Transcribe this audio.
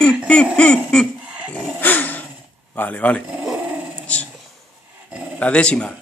Vale, vale. La décima.